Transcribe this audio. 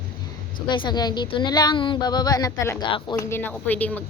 So guys, hanggang dito na lang. Bababa na talaga ako. Hindi na ako pwedeng mag